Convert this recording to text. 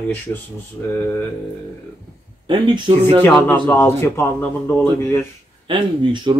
Yaşıyorsunuz? En büyük sorunlardan Fiziki anlamda, altyapı anlamında olabilir. En büyük sorun.